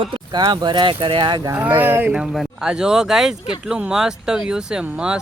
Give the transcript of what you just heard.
કાં ભરાય કરે આ ગાંડો એક નંબર. આ જો ગાઈઝ, કેટલું મસ્ત વ્યૂ છે, મસ્ત.